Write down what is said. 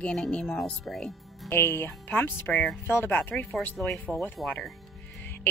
Organic neem oil spray. A pump sprayer filled about 3/4 of the way full with water. A